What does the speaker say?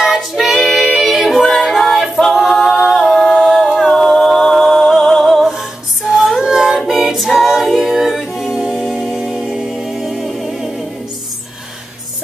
Catch me when I fall. So let me tell you this.